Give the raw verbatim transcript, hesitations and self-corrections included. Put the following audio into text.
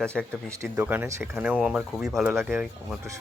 কাছে একটা মিষ্টির দোকানে, সেখানেও আমার খুবই ভালো লাগে ওই মটর।